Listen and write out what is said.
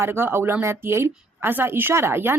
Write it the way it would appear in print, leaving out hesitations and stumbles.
मार्ग अवलंबण्यात येईल, असा इशारा या.